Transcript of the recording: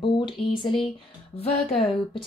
Bored easily. Virgo,